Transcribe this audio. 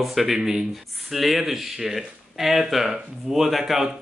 Ремень. Следующее. Это вот такая вот.